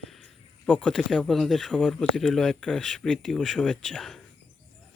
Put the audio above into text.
পক্ষ থেকে আপনাদের সবার প্রতি রইল একরাশ প্রীতি ও শুভেচ্ছা।